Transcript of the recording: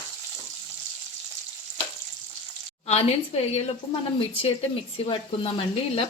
Onions వేగేలోపు మనం మిర్చి అయితే మిక్సీ పట్టుకుందామండి. ఇలా.